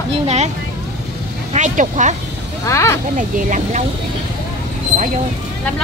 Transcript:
Nhiêu nè? 20 hả? À. Cái này về làm lâu. Bỏ vô. Làm.